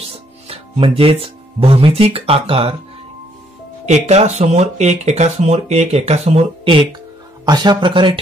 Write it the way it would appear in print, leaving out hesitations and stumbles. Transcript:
म्हणजेच भौमितिक आकार एका समोर एक, एकासमोर एक, एकासमोर एक अशा प्रकारे.